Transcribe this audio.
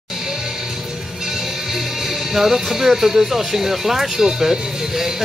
Nou, dat gebeurt er dus als je een glaasje op hebt.